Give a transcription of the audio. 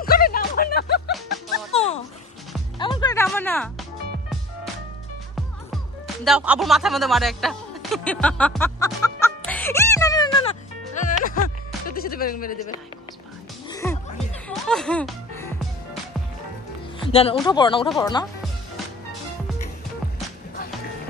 করে নামো না, এমন করে নামো না। দাও আবু মাথার মধ্যে মারো একটা। না না না না না না, সত্যি সত্যি মেরে দেবে। জানো, উঠে পড়ো না, উঠে পড়ো না।